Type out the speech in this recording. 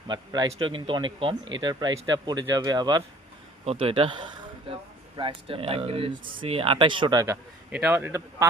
But প্রাইসটাও কিন্তু অনেক কম। এটার প্রাইসটা পড়ে যাবে আবার কত? এটা প্রাইসটা 2800 টাকা। এটা।